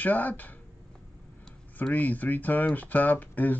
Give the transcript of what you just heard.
Shot. Three times. Top is